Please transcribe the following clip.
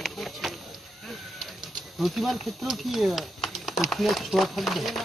প্রতিমার ক্ষেত্রেও কি প্রতিমার ছোঁয়া থাকবে?